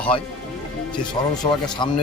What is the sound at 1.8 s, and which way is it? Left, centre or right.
Speech, centre.